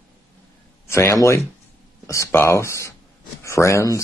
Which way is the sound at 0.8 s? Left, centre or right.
Left.